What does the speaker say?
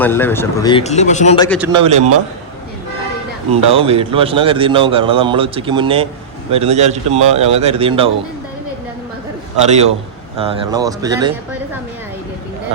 നല്ല വിശപ്പ്. വീട്ടിൽ ഭക്ഷണം ഉണ്ടാക്കി വെച്ചിട്ടുണ്ടാവില്ലേ അമ്മ? ഉണ്ടാവും, വീട്ടിൽ ഭക്ഷണം കരുതിയിട്ടുണ്ടാവും. കാരണം നമ്മൾ ഉച്ചയ്ക്ക് മുന്നേ വരുന്ന വിചാരിച്ചിട്ട് ഉമ്മ ഞങ്ങൾ കരുതിയിട്ടുണ്ടാവും. അറിയോ? ആ, കാരണം ഹോസ്പിറ്റലിൽ.